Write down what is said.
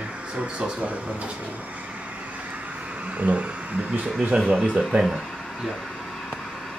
So this was what happened yesterday. Oh no, this one is what? This is the tank ah? Yeah.